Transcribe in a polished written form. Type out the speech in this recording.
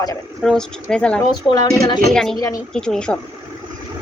যাবে। Roast, rezala, roast, pulao, rezala, biryani, biryani, খিচুড়ি সব।